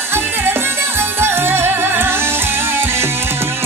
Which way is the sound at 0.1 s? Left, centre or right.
Right.